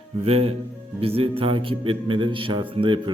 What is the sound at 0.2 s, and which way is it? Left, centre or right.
Speech, right.